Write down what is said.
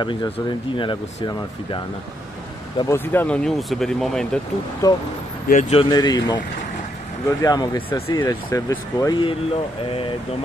La penisola sorrentina e la costiera amalfitana. Da Positano News per il momento è tutto, vi aggiorneremo. Ricordiamo che stasera ci serve Vescovo Aiello e domani.